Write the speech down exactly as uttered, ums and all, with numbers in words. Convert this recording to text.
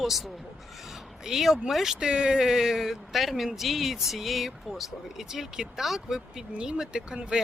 Послугу. І обмежте термін дії цієї послуги. І тільки так ви піднімете конверсію.